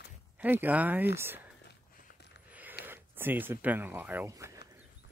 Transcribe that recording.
Hey guys! See, it's been a while.